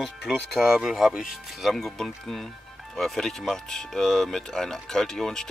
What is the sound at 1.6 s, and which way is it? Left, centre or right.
Speech, centre.